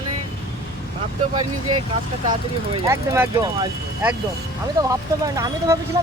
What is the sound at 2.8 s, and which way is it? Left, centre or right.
Speech, centre.